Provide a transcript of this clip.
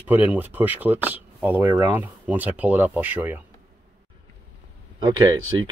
Put in with push clips all the way around. Once I pull it up, I'll show you. Okay, so you